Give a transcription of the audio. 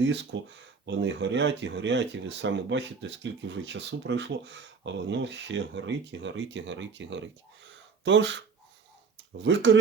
Диску. Вони горять і горять, і ви самі бачите, скільки вже часу пройшло, а воно ще горить і горить і горить і горить. Тож, використовуйте.